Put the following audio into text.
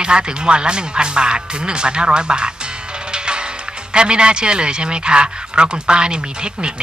นะคะถึงวันละ 1,000 บาทถึง 1,500 บาท แทบไม่น่าเชื่อเลยใช่ไหมคะ เพราะคุณป้าเนี่ยมีเทคนิค